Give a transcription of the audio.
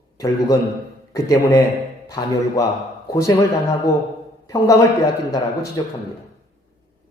결국은 그 때문에 파멸과 고생을 당하고 평강을 빼앗긴다라고 지적합니다.